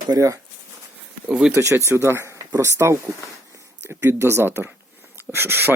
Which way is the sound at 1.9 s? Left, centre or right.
Right.